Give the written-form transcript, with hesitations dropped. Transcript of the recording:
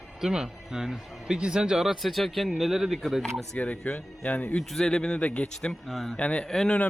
Değil mi? Aynen. Peki sence araç seçerken nelere dikkat edilmesi gerekiyor? Yani 350 bini de geçtim. Aynen. Yani en önemli